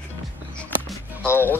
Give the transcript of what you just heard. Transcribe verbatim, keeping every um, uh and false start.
あ、本。